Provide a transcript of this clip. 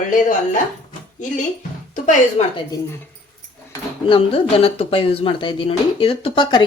ಒಳ್ಳೆಯದು ಅಲ್ಲ. ಇಲ್ಲಿ ತುಪ್ಪ ಯೂಸ್ ಮಾಡ್ತಾಯಿದ್ದೀನಿ ನಾನು. ನಮ್ಮದು ದನದ ತುಪ್ಪ ಯೂಸ್ ಮಾಡ್ತಾಯಿದ್ದೀನಿ ನೋಡಿ. ಇದು ತುಪ್ಪ.